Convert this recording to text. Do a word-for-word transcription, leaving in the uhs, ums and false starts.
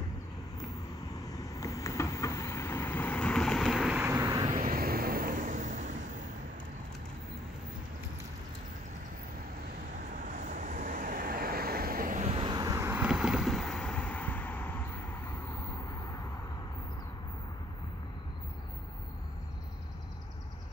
(no speech)